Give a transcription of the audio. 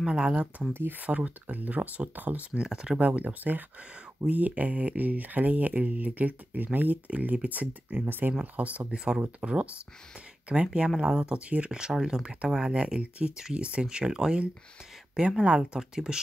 على تنظيف فروة الرأس والتخلص من الأتربة والأوساخ والخلايا الجلد الميت اللي بتسد المسام الخاصة بفروة الرأس. كمان بيعمل على تطهير الشعر لأنه بيحتوي على ال tea tree essential oil. بيعمل على ترطيب.